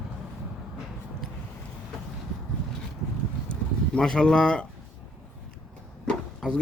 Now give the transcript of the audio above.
মাশাল্লাহ। আজকে।